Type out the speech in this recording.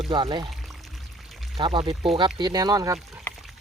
สุดยอดเลย ครับเอาไปปลูกครับติดแน่นอนครับ